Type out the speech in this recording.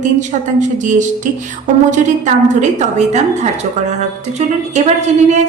3% GST ও মজুরির দাম ধরে তবেই দাম ধার্য করা হবে। তো চলুন এবার জেনে নেওয়া।